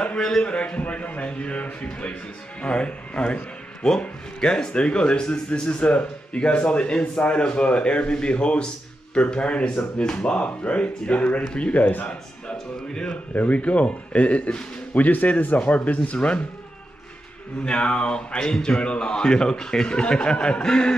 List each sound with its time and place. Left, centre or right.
0.4 s speech: left
12.4 s a man's voice: centre
13.3 s speech: left
17.6 s a man's voice: centre